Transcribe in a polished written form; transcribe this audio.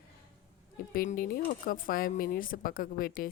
ఈ పిండిని ఒక 5 మినిట్స్ పక్కకు పెట్టేసి.